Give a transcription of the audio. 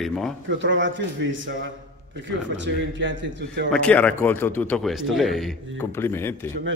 Che ho trovato in Svizzera, perché io facevo impianti in tutta Europa. Ma chi ha raccolto tutto questo? Io, Lei? Io. Complimenti.